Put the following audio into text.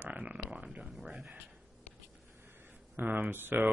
I don't know why I'm doing red. So